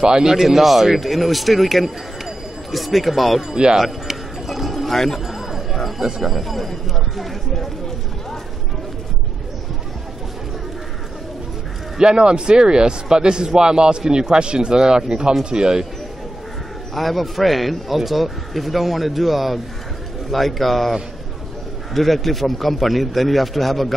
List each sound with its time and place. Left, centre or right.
0.0 s a man's voice: right
0.3 s a man's voice: centre
3.6 s a man's voice: right
4.5 s bird: centre
5.2 s music: centre
6.2 s a man's voice: centre
12.0 s a man's voice: right
16.9 s a man's voice: centre
21.9 s a man's voice: centre